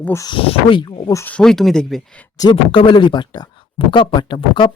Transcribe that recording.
অবশ্যই অবশ্যই তুমি দেখবে যে ভোকাবুলারি পার্টটা, ভোকাব পার্টটা, ভোকাব।